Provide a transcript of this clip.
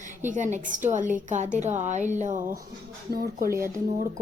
ಈಗ ನೆಕ್ಸ್ಟು ಅಲ್ಲಿ ಕಾದಿರೋ ಆಯಿಲು ನೋಡ್ಕೊಳ್ಳಿ, ಅದು.